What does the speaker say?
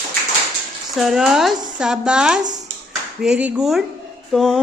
સરસ, શાબાશ, very good. તો.